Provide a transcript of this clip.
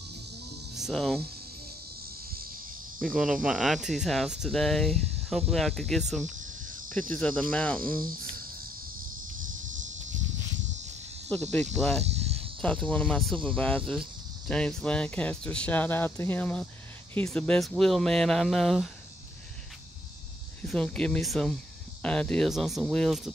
So we're going over my auntie's house today. Hopefully I could get some pictures of the mountains. Look at Big Black. Talk to one of my supervisors, James Lancaster. Shout out to him. He's the best wheel man I know. He's going to give me some ideas on some wheels to